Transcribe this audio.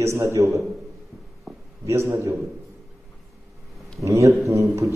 Безнадега. Безнадега. Нет ни пути.